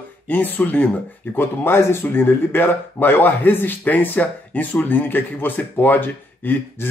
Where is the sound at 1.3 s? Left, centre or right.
Left.